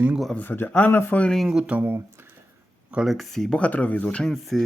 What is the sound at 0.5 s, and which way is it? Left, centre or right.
Speech, left.